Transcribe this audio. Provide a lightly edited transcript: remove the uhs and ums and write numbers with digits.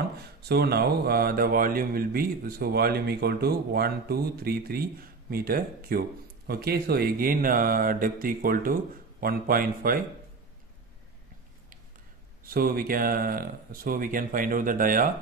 So now the volume will be, so volume equal to 1233 meter cube. Okay, so again depth equal to 1.5. So we can find out the dia.